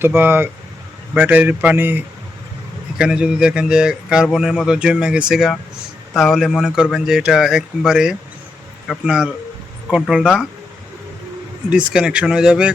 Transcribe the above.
অথবা ব্যাটারির পানি এখানে যদি দেখেন যে কার্বনের মতো জমে গেছে গা, তাহলে মনে করবেন যে এটা একবারে আপনার কন্ট্রোলটা ডিসকানেকশন হয়ে যাবে।